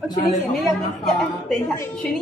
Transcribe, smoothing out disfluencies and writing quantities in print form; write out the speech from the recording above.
我群里姐妹要跟，哎，等一下，群里。